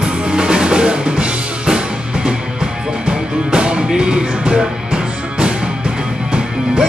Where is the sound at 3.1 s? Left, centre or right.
Right.